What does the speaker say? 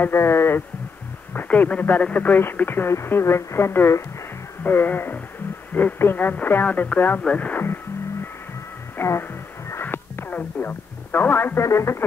The statement about a separation between receiver and sender is being unsound and groundless. And Mayfield. So I sent invitations.